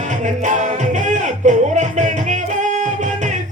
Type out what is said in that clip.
தூரம் என்னவோ.